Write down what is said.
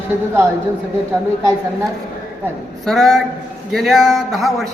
परिषदेचं आयोजन सध्या चालू आहे, काय सांगणार काय? सर, गेल्या 10 वर्ष.